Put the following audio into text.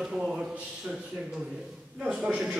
Połowa trzeciego wieku. No, 180.